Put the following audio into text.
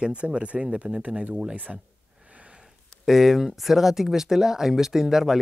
Kentzen berriz ere independente nahi dugula izan. Zergatik bestela hainbeste indar.